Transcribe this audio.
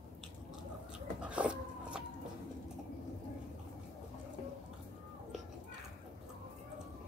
(no speech)